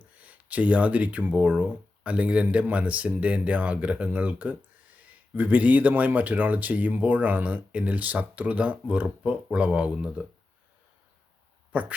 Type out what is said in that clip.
ചെയ്യാതിരിക്കുമ്പോഴോ അല്ലെങ്കിൽ എന്റെ മനസ്സിന്റെ, എന്റെ ആഗ്രഹങ്ങൾക്ക് വിപരീതമായി മറ്റൊരാൾ ചെയ്യുമ്പോഴാണ് എന്നിൽ ശത്രുത, വെറുപ്പ് ഉളവാകുന്നത്. പക്ഷേ.